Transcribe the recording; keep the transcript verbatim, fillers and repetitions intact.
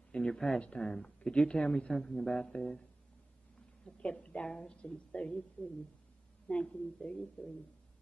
In your pastime, could you tell me something about this? I kept a diary since thirty-three, nineteen thirty-three.